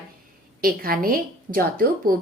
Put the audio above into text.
এখানে যত।